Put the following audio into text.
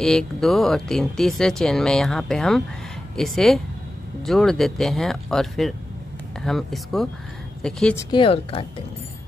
1, 2 और 3, तीसरे चेन में यहाँ पे हम इसे जोड़ देते हैं और फिर हम इसको खींच के और काट देंगे।